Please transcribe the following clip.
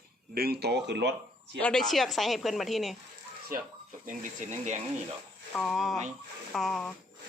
ดึงโตขึ้นรถ เราได้เชือกใส่ให้เพิ่นมาที่นี่ เชือกเป็นเส้นแดงๆนี่เหรอ อ๋อ ไหม อ๋อ